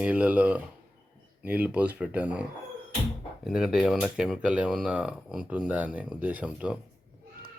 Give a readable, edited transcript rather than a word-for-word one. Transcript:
నీళ్ళలో నీళ్ళు పోసి పెట్టాను, ఎందుకంటే ఏమన్నా కెమికల్ ఏమన్నా ఉంటుందా అని ఉద్దేశంతో.